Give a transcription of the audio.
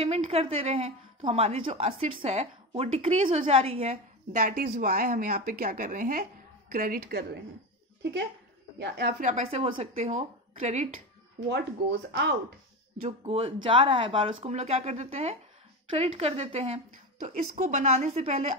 Payment कर दे रहे हैं, तो हमारी जो असेट्स है वो डिक्रीज हो जा रही है। That is why हम यहाँ पे क्या कर रहे हैं, क्रेडिट कर रहे हैं, ठीक है। या फिर आप ऐसे बोल सकते हो credit what goes out, जो जा रहा है बाहर उसको हम लोग क्या कर देते हैं, क्रेडिट कर देते हैं। तो इसको बनाने से पहले।